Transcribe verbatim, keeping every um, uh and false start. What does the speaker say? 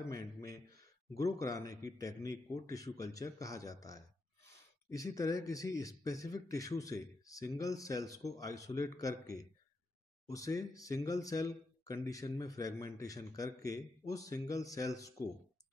में ग्रो कराने की टेक्निक को टिश्यू कल्चर कहा जाता है। इसी तरह किसी स्पेसिफिक टिश्यू से सिंगल सेल्स को आइसोलेट करके उसे single cell condition में फ्रेगमेंटेशन करके उस सिंगल सेल्स को।